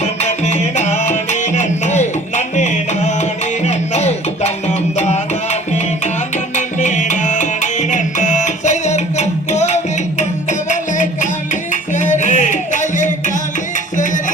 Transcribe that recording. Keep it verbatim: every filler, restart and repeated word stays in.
நன்னே நானே நன்னா, நன்னே நானே நன்னா, தன்னம் தானே நான் நன்னே நானே நன்னா. செய்தற்கோவில் கொண்டவளே காளீஸ்வரி, தாயே காளீஸ்வரி.